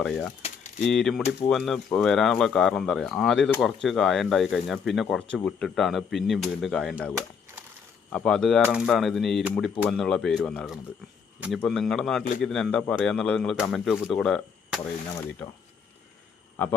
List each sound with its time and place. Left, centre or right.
0.0 s speech: centre
0.4 s a sound: left
0.9 s speech: centre